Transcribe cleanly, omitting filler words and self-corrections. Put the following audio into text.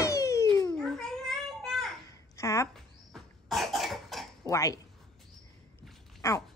ครับ ไหว เอ้า